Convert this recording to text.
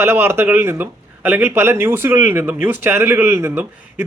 പല വാർത്തകളിൽ നിന്നും അല്ലെങ്കിൽ പല ന്യൂസുകളിൽ നിന്നും ന്യൂസ് ചാനലുകളിൽ നിന്നും.